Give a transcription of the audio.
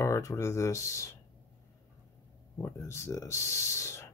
Cards. What is this? What is this?